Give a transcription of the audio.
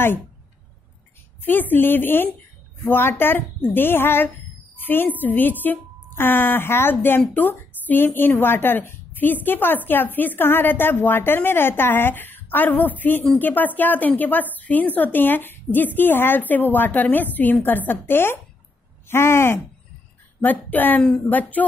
Fish live in water. They have fins which help them to swim in water. Fish के पास क्या, fish कहाँ रहता है? Water में रहता है। और वो उनके पास क्या होते हैं? उनके पास फिन्स होते हैं जिसकी हेल्प से वो वाटर में स्विम कर सकते हैं। बच्चों।